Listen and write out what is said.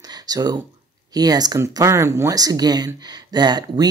So he has confirmed once again that we